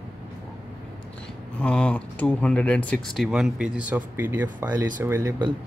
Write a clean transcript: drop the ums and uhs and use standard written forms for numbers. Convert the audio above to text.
261 pages of PDF file is available.